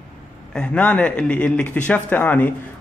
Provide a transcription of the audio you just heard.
هنا اللي اكتشفته اني.